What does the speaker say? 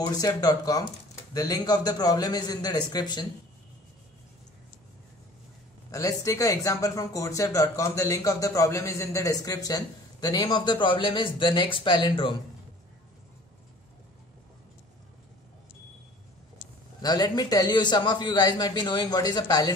Codechef.com. The link of the problem is in the description. Now let's take an example from codechef.com. The link of the problem is in the description. The name of the problem is the next palindrome. Now let me tell you, some of you guys might be knowing what is a palindrome.